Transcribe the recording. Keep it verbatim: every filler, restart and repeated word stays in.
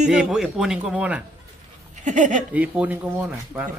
Iipu ipunin ko muna. Iipunin ko muna para.